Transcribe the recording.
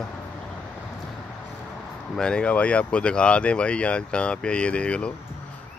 मैंने कहा भाई आपको दिखा दें भाई यहाँ कहाँ पे है, ये देख लो।